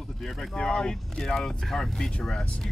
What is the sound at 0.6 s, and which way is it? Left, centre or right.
Speech, centre.